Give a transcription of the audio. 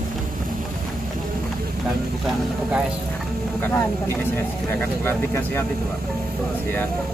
Bukan UKS. Bukan GSS, Gerakan Keluarga Sehat itu, Pak. Sehat.